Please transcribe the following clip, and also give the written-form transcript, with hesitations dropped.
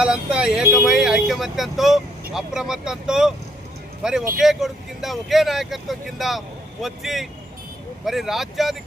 వాళ్ళంతా ఏకమై ఐకమత్యంతో అప్రమత్తంతో మరి ఒకే గొడుగు కింద ఒకే నాయకత్వం కింద వచ్చి మరి రాజ్యాధికార.